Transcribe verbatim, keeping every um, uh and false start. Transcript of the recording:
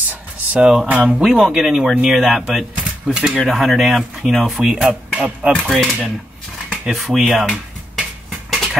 So um, we won't get anywhere near that, but we figured a hundred amp, you know, if we up, up upgrade and if we um,